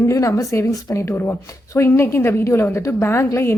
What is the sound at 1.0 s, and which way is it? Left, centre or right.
Speech, left.